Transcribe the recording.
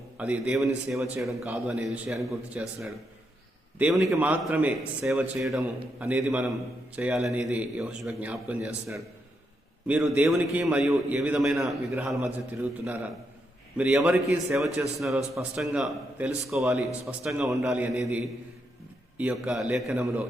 అది దేవుని సేవ చేయడం కాదు అనే విషయాన్ని గుర్తు చేస్తున్నాడు. దేవునికి మాత్రమే సేవ చేయడము అనేది మనం చేయాలనేది యెహోషువ జ్ఞాపకం చేస్తున్నాడు. మీరు దేవునికి మరియు ఏ విధమైన విగ్రహాల మధ్య తిరుగుతున్నారా, మీరు ఎవరికి సేవ చేస్తున్నారో స్పష్టంగా తెలుసుకోవాలి, స్పష్టంగా ఉండాలి అనేది ఈ యొక్క లేఖనంలో.